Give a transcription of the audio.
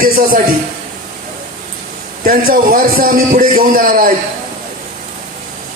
देशासाठी. त्यांचा वारसा आम्ही पुढे घेऊन जाणार आहे.